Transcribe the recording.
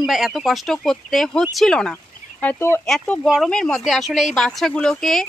বা এত কষ্ট করতে হচ্ছিল না। তো এত গরমের মধ্যে আসলে এই বাচ্চাগুলোকে